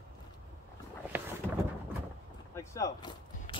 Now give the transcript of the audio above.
Like so.